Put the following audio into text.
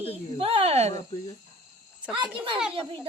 बर.